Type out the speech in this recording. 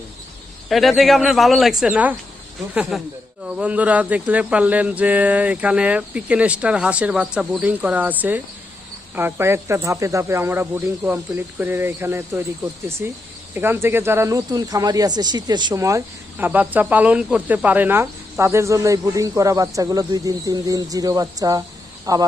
এটা থেকে আপনার ভালো লাগছে না? খুব সুন্দর। তো বন্ধুরা, দেখলে পারলেন যে এখানে পিকেন স্টার হাঁসের বাচ্চা বোর্ডিং করা আছে। আর কয়েকটা ধাপে ধাপে আমরা বোর্ডিং কমপ্লিট করে এখানে তৈরি করতেছি। এখান থেকে যারা নতুন খামারি আছে, শীতের সময় বাচ্চা পালন করতে পারে না, তাদের জন্য এই বোর্ডিং করা বাচ্চাগুলো 2 দিন 3 দিন জিরো বাচ্চা আবার।